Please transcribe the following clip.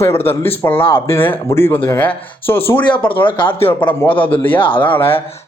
படத்தை ரிலீஸ் பண்ணலாம் அப்படின்னு முடிவுக்கு வந்துருக்காங்க. ஸோ சூர்யா படத்தோட கார்த்தியோட படம் மோதாது இல்லையா, அதனால்.